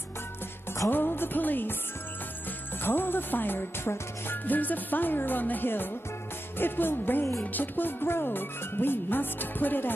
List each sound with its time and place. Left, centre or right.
0.8 s music: left
2.8 s speech: left